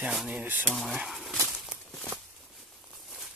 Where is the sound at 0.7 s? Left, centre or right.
Centre.